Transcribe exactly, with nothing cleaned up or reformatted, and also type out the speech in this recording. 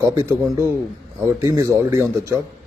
Copy ತಗೊಂಡು our team is already on the job.